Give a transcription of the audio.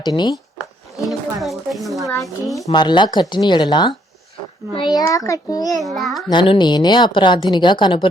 వాటిని నేను పడగొట్టిన వాటిని మరలా కట్టిన యెడల మరలా కట్టిన యెడల నన్ను నేనే అపరాధినిగా.